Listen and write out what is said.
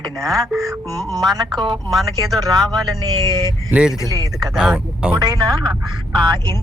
మనకేదో రావాలనే లేదు. ఇది లేదు కదా. అవును. ఎప్పుడైనా.